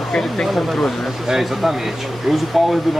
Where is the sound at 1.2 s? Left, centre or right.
Centre.